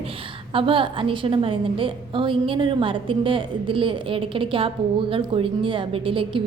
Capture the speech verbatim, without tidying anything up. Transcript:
അപ്പോൾ അനീഷേട്ടൻ പറയുന്നുണ്ട്, ഓ ഇങ്ങനൊരു മരത്തിന്റെ ഇതിൽ ഇടയ്ക്കിടയ്ക്ക് ആ പൂവുകൾ കൊഴിഞ്ഞ് ബെഡിലേക്ക്.